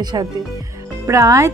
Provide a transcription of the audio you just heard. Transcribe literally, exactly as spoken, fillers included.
সাথে। প্রায়।